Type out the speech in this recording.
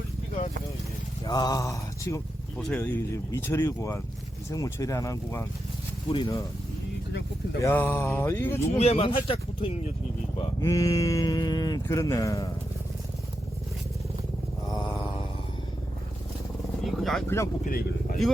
뿌리가 지금 이게. 야, 지금 보세요. 이게 지금 미처리 구간, 미생물 처리 안 한 구간 뿌리는. 이 그냥 뽑힌다. 야, 이거 지금 너무 위에만 살짝 붙어 있는 게 지금 이거 봐. 그렇네. 아. 이 그냥 뽑히네 이거는. 이거.